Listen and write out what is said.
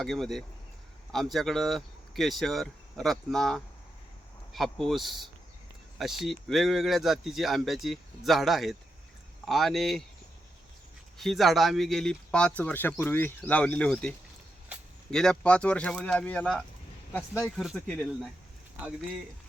बागेमध्ये आमच्याकडं केशर, रत्ना, हापूस अशी वेगवेगळ्या जातीची आंब्याची झाडं आहेत आणि ही झाडं आम्ही गेली 5 वर्षापूर्वी लावलेली होती. गेल्या 5 वर्षामध्ये आम्ही याला कसलाही खर्च केलेला नाही. अगदी.